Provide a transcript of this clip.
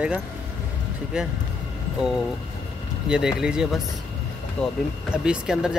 ठीक है, तो ये देख लीजिए बस। तो अभी इसके अंदर।